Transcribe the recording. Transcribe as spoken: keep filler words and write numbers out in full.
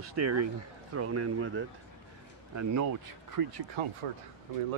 Steering thrown in with it, and no creature comfort. I mean, look.